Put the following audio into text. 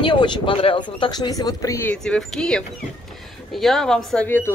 Мне очень понравилось. Вот так что, если вот приедете вы в Киев, я вам советую.